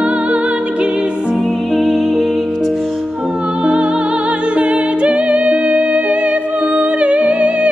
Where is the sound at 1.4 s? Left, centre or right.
Centre.